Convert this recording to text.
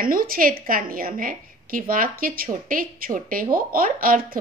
अनुच्छेद का नियम है कि वाक्य छोटे छोटे हो और अर्थ।